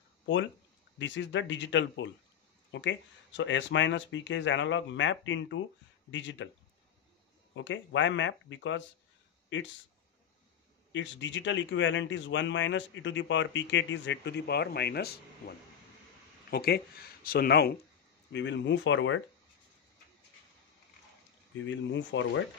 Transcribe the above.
Pole, this is the digital pole. Okay, so S minus pk is analog mapped into digital. Okay, why mapped? Because its digital equivalent is 1 minus e to the power pkt z to the power minus 1. Okay, so now we will move forward. We will move forward.